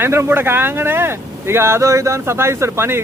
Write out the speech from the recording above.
సాయంత్రం పూట కాగానే ఇక అదో ఇదో అని సతాయిస్తాడు పని.